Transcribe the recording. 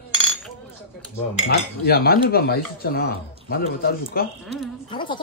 뭐. 야, 마늘밥 맛있었잖아. 마늘밥 따로 줄까?